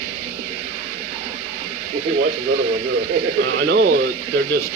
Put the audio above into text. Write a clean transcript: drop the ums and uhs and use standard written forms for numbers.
We watch another one, I know, they're just.